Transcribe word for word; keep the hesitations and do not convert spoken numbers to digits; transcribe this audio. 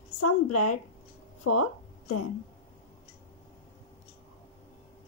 some bread for them.